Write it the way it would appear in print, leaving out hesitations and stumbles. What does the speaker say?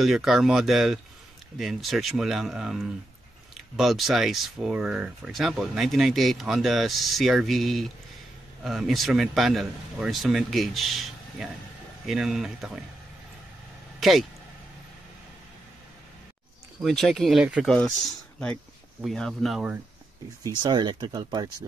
Your car model, then search mo lang bulb size for example, 1998 Honda CR-V instrument panel or instrument gauge. Yan. Yan ang nakita ko eh. Okay. When checking electricals, like we have now, these are electrical parts.